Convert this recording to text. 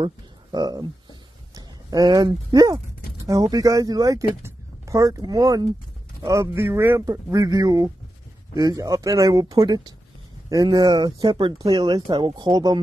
And yeah, I hope you guys like it. Part 1 of the ramp review is up, and I will put it in a separate playlist. I will call them.